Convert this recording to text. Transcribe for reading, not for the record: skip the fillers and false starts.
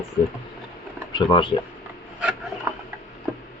Przeważnie.